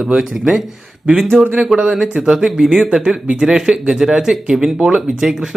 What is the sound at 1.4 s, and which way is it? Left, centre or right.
Speech, right.